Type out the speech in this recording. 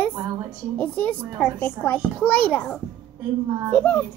It's just perfect like Play-Doh. See that?